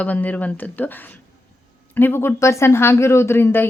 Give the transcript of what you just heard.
ಬಂದಿರುವಂಥದ್ದು. ನೀವು good person ಆಗಿರೋದ್ರಿಂದ.